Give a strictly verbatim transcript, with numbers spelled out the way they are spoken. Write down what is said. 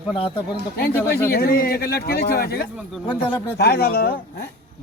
पण आतापर्यंत त्यांचे पैसे घेतले, म्हणजे काय लटकेले ठेवायचे का? कोणत्या लफड्यात काय झालं?